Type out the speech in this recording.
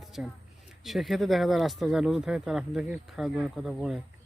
চান, সেক্ষেত্রে দেখা যায় রাস্তা যা নতুন থাকে তারা আপনাদেরকে খারাপ ধরনের কথা বলে।